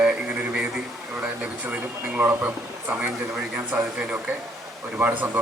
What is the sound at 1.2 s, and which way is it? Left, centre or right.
Speech, right.